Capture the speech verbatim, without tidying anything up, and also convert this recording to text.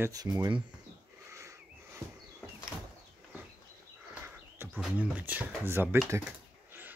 Młyn. To powinien być zabytek.